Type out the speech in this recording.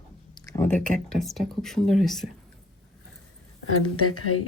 আমাদের ক্যাকটাসটা খুব সুন্দর হয়েছে। আর দেখাই।